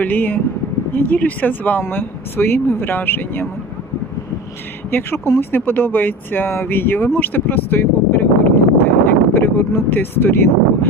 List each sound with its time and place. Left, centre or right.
0.0 s speech: left
4.9 s speech: left
7.2 s a sound: left